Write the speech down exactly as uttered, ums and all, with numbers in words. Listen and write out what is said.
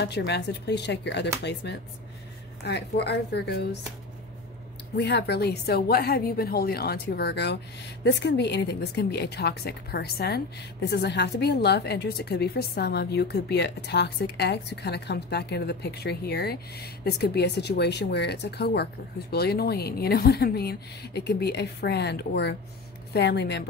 Your message, please check your other placements. All right, for our Virgos, we have release. So what have you been holding on to, Virgo? This can be anything. This can be a toxic person. This doesn't have to be a love interest. It could be for some of you. It could be a, a toxic ex who kind of comes back into the picture here. This could be a situation where it's a coworker who's really annoying. You know what I mean? It can be a friend or family member.